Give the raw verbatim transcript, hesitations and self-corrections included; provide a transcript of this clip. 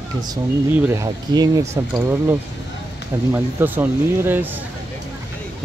Que son libres. Aquí en El Salvador los animalitos son libres.